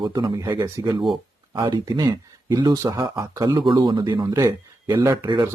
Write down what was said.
ಇವತ್ತು ನಮಗೆ ಹೇಗೆ ಸಿಗಲ್ವೋ ಆ ರೀತಿನೇ ಇಲ್ಲೂ ಸಹ ಆ ಕಲ್ಲುಗಳು ಅನ್ನೋದೇನು ಅಂದ್ರೆ ಎಲ್ಲ ಟ್ರೇಡರ್ಸ್.